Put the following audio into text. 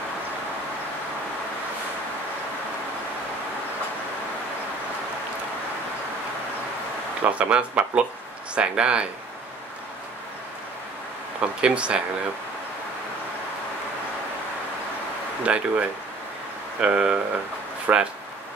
เราสามารถปรับลดแสงได้ ความเข้มแสงนะครับ ได้ด้วย แฟลช